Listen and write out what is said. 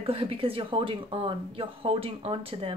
Because you're holding on. You're holding on to them.